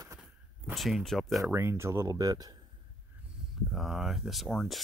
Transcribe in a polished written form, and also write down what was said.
Change up that range a little bit. This orange